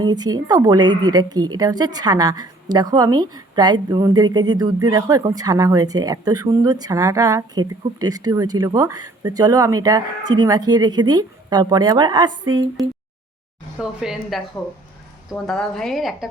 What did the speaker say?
বানিয়েছি তো বলেই দিই এটা কি, এটা হচ্ছে ছানা। দেখো আমি প্রায় 1.5 কেজি দুধ দিয়ে দেখো এরকম ছানা হয়েছে, এত সুন্দর ছানাটা খেতে খুব টেস্টি হয়েছিল গো। তো চলো আমি এটা চিনি মাখিয়ে রেখে দিই, তারপরে আবার আসছি। তো ফ্রেন্ড দেখো তোমার দাদা ভাইয়ের একটা।